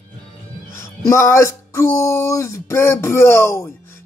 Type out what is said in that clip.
Marcus Babylon.